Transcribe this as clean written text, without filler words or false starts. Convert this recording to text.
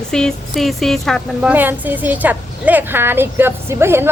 4 4 4ชัดมันบ่ แม่น44ชัดเลข5นี่เกือบสิบ่เห็น